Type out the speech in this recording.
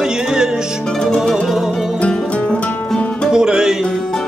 Mesmo, porém.